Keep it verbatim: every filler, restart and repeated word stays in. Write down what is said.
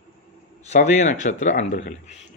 சதய நட்சத்திர அன்பர்களே.